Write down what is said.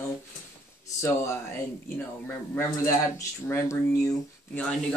So, and, you know, remember that, just remembering you. You know, I